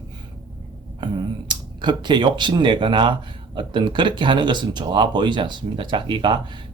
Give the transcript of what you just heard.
그렇게 욕심내거나 어떤 그렇게 하는 것은 좋아 보이지 않습니다. 자기가.